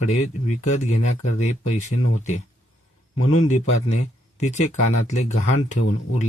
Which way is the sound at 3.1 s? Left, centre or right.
Left.